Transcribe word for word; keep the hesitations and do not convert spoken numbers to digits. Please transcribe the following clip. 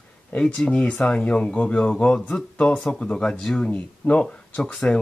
いち、に、さん、よん、ごびょうごずっと速度がじゅうにの直線。